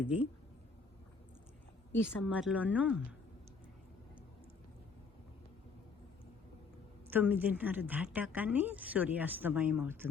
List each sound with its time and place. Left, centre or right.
0.0 s speech: centre
1.9 s speech: centre
7.1 s speech: centre